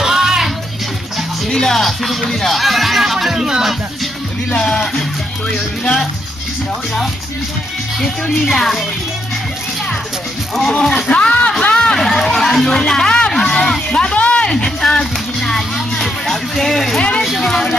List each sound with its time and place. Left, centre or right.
0.0 s music: centre
1.5 s speech: centre
1.8 s speech: centre
4.6 s music: centre
8.0 s speech: centre
11.1 s a sound: left
11.7 s chatter: centre
12.0 s chatter: centre
13.3 s a sound: centre
14.1 s a sound: left
14.5 s a sound: centre
17.4 s music: centre